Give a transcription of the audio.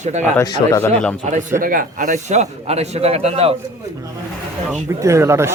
2800 টাকা নিলাম চলতেছে। 250 টাকা, 250, 250 টাকা টান দাও। এবং বিক্রি হয়ে গেল 2800।